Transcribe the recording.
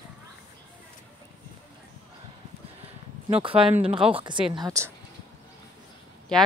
Nur qualmenden Rauch gesehen hat. Ja,